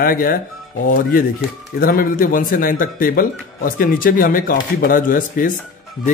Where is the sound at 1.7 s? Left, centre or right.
Left.